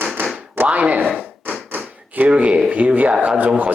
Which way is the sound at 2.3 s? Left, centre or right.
Right.